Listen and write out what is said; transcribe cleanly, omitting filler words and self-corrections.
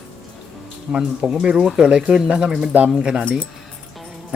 มันผมก็ไม่รู้ว่าเกิดอะไรขึ้นนะทำไมมันดำขนาดนี้